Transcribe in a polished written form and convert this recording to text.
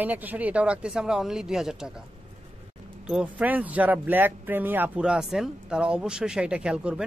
একটা শাড়ি, এটাও রাখতেছি আমরা অনলি 2000 টাকা। তো ফ্রেন্ডস, যারা ব্ল্যাক প্রেমী আপুরা আছেন তারা অবশ্যই শাড়িটা খেয়াল করবেন।